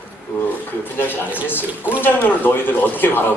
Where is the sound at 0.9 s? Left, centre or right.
Left.